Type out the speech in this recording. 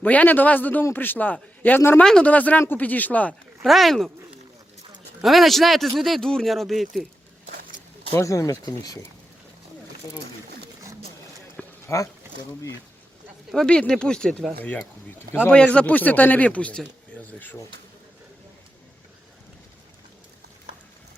Бо я не до вас додому прийшла. Я нормально до вас зранку підійшла. Правильно? А ви починаєте з людей дурня робити. Можна на медкомісію? А? В обід не пустять вас. А як обід? Або як запустять, то не випустять. Я зайшов.